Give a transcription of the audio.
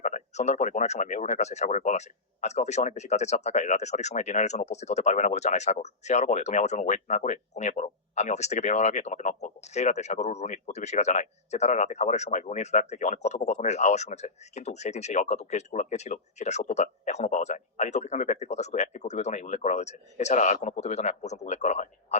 কাটায়। সন্ধ্যার পরে কোনো এক সময় মেহরুনের কাছে সাগরের কল আসে। আজকে অফিসে অনেক বেশি কাজের চাপ থাকায় রাতে সঠিক সময় ডিনারের জন্য উপস্থিত হতে পারবে না বলে জানায় সাগর। সে আরো বলে, তুমি আমার জন্য ওয়েট না করে ঘুমিয়ে পড়ো, আমি অফিস থেকে বের হওয়ার আগে তোমাকে নক করবো। সেই রাতে সাগর ও রুনির প্রতিবেশীরা জানায় যে তারা রাতে খাবারের সময় রুনির ফ্ল্যাট থেকে অনেক কথোপকথনের আওয়াজ শুনেছে, কিন্তু সেই দিন সেই অজ্ঞাত গেস্টগুলো কে ছিল সেটা সত্যতা এখনো পাওয়া যায়নি। আর এই তৌফিক নামে ব্যক্তির কথা শুধু একটি প্রতিবেদনেই উল্লেখ করা হয়েছে, এছাড়া আর কোনো প্রতিবেদনে এক পর্যন্ত উল্লেখ করা হয়নি।